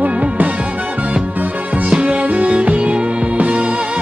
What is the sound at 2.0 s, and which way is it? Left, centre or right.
Music, right.